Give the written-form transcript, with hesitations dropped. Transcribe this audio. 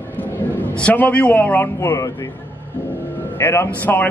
Some of you are unworthy, and I'm sorry.